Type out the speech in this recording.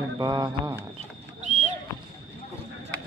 बाहर।